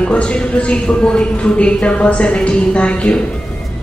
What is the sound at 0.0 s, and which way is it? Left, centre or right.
Speech, left.